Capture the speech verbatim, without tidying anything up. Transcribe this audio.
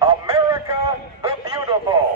America the Beautiful.